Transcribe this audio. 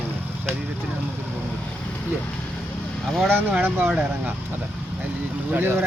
ശരീരത്തിന് നമുക്കൊരു ഗുണം കിട്ടും. ഇല്ലേ? അപകടമെന്ന് വേണമെങ്കിൽ അവിടെ ഇറങ്ങാം. അതെ. അതിൽ ഈ ചൂല്.